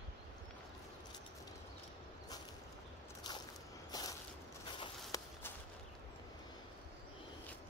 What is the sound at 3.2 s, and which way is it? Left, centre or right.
Biting, centre.